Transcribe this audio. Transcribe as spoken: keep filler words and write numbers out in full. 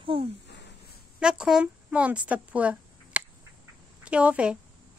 Na komm, Monsterbur. Geh auf.